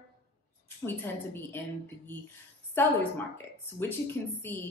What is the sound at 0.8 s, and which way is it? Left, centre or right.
Speech, centre.